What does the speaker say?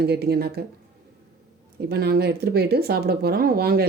கேட்டிங்கனாக்கா. இப்போ நாங்கள் எடுத்துகிட்டு போயிட்டு சாப்பிட போகிறோம். வாங்க.